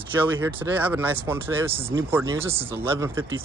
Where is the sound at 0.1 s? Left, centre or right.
Centre.